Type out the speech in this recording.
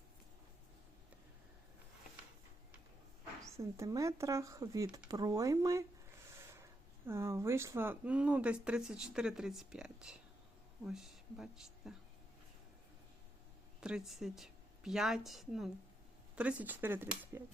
В сантиметрах від пройми вийшло, ну, десь 34-35. Ось, бачите. 35, ну, 34-35.